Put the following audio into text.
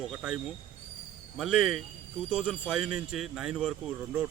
ఒక టైము, మళ్ళీ 2005 నుంచి 9 వరకు రెండో.